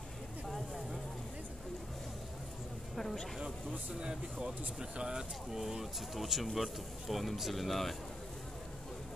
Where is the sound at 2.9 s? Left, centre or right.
Centre.